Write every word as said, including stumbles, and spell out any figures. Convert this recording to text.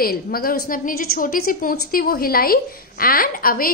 मगर उसने अपनी जो छोटी सी पूंछ थी वो हिलाई, एंड अवे।